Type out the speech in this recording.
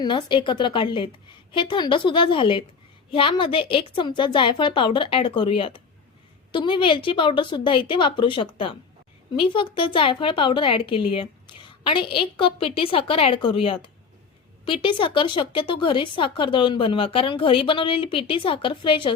नस एकत्र काढलेत. हे थंड सुद्धा झालेत. ह्यामध्ये 1 चमचा जायफळ पावडर ॲड करूयात. तुम्ही वेलची पावडर सुद्धा इथे वापरू शकता. मी फक्त जायफळ पावडर ॲड केली आहे. आणि 1 कप पिठी साखर ॲड करूयात. पिठी साखर शक्यतो घरीच साखर दळून बनवा, कारण घरी बनवलेली पिठी साखर फ्रेश.